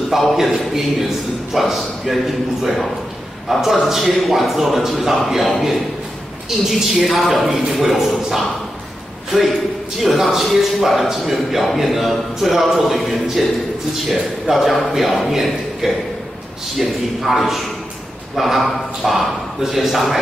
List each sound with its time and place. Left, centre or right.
0.1 s a man's voice: centre
10.0 s a man's voice: centre